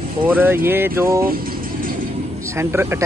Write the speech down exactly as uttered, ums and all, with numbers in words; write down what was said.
और ये जो सेंटर।